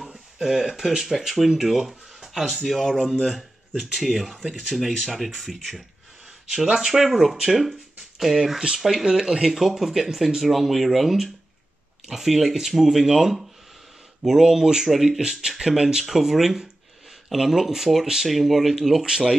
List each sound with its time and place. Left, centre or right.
0.0 s speech: centre
6.5 s speech: centre
9.0 s speech: right